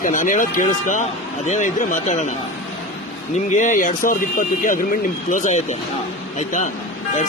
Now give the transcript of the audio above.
ನಾನು ಹೇಳೋದು ಕೇಳಿಸ್ತಾ, ಅದೇನೋ ಇದ್ರೆ ಮಾತಾಡೋಣ. ನಿಮ್ಗೆ 2020ಕ್ಕೆ ಅಗ್ರಿಮೆಂಟ್ ನಿಮ್ಗೆ ಕ್ಲೋಸ್ ಆಗೈತೆ, ಆಯ್ತಾ?